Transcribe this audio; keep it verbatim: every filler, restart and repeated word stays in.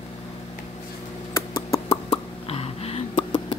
Ah.